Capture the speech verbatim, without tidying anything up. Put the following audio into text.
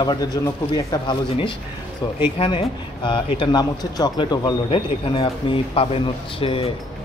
লাভারদের জন্য খুবই একটা ভালো জিনিস। তো এখানে এটার নাম হচ্ছে চকলেট ওভারলোডেড। এখানে আপনি পাবেন হচ্ছে।